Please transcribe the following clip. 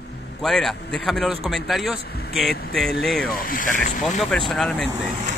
¿Cuál era? Déjamelo en los comentarios que te leo y te respondo personalmente.